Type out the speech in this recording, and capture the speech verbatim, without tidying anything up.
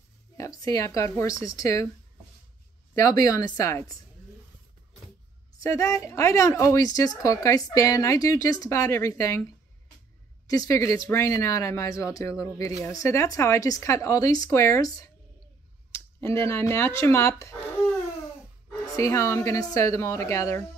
Yep, see, I've got horses too. They'll be on the sides. So that, I don't always just cook. I spin. I do just about everything. Just figured it's raining out, I might as well do a little video. So that's how I just cut all these squares. And then I match them up. See how I'm gonna sew them all together.